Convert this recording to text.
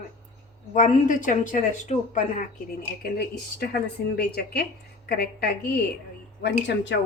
1 ಚಮಚದಷ್ಟು ಉಪ್ಪನ್ನು ಹಾಕಿದ್ದೀನಿ, ಯಾಕೆಂದರೆ ಇಷ್ಟು ಹಲಸಿನ ಬೀಜಕ್ಕೆ ಕರೆಕ್ಟಾಗಿ 1 ಚಮಚ.